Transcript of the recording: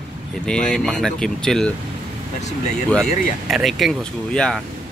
Ini magnet kimcil versi buat ya? RX King bosku ya.